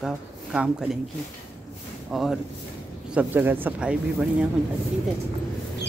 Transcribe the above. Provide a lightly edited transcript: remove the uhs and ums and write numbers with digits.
काम करेंगी और सब जगह सफाई भी बढ़िया हो जाती है।